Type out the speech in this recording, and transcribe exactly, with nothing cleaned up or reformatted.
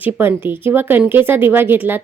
पंती किंवा कणकेचा दिवा घेतला.